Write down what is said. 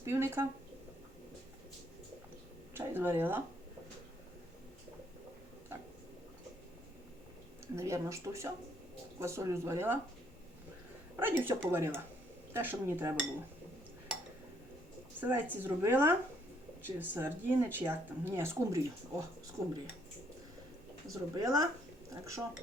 Півника. Чай зварила. Так. Наверно, що все. Квасолю зварила. Вроді все поварила. Те, що мені треба було. Селедці зробила. Чи сардіни, чи як там. Ні, скумбрію. О, скумбрію. Зробила. Так що.